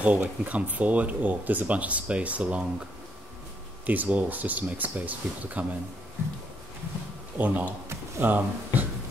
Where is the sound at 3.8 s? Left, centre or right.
Right.